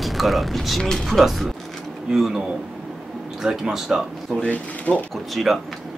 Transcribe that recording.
から一味プラスいうのをいただきました。それとこちら。